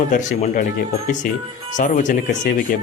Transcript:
ಧರ್ಮದರ್ಶಿ ಮಂಡಳಿಗೆ ಒಪ್ಪಿಸಿ ಸಾರ್ವಜನಿಕ ಸೇವೆಗೆ.